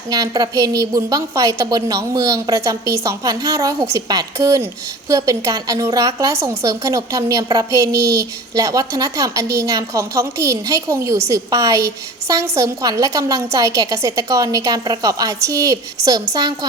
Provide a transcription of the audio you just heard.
งานประเพณีบุญบั้งไฟตำบลหนองเมืองประจำปี 2568 ขึ้น เพื่อเป็นการอนุรักษ์และส่งเสริมขนบธรรมเนียมประเพณี และวัฒนธรรมอันดีงามของท้องถิ่นให้คงอยู่สืบไป สร้างเสริมขวัญและกำลังใจแก่เกษตรกรในการประกอบอาชีพ เสริมสร้างความ